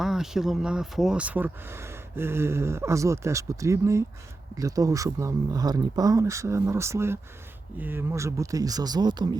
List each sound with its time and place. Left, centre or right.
0.0 s speech: centre